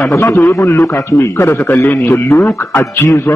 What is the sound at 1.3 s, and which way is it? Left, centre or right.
A man's voice, left.